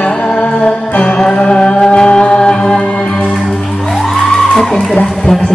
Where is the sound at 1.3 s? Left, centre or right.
Left.